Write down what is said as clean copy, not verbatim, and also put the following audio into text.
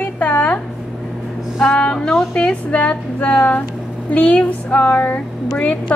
Notice that the leaves are brittle.